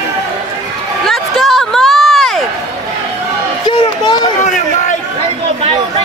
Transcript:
Let's go, Mike! Get him, Mike! Come on in, Mike! There you go, Mike.